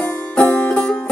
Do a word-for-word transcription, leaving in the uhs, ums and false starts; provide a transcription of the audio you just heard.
(no speech)